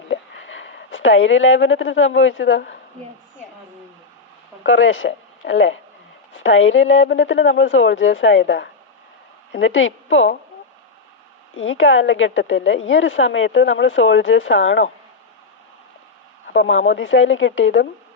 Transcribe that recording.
സ്ഥൈര്യലേപനത്തിൽ സംഭവിച്ചതോ? കുറേശ്ശെ അല്ലേ? സ്ഥൈര്യലേപനത്തിൽ നമ്മൾ സോൾജേഴ്സ് ആയതാ. എന്നിട്ട് ഇപ്പോ ഈ കാലഘട്ടത്തിൽ ഈ ഒരു സമയത്ത് നമ്മൾ സോൾജേഴ്സ് ആണോ? അപ്പൊ മാമോദിസയിൽ കിട്ടിയതും.